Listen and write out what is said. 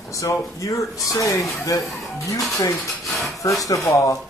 So you're saying that you think, first of all,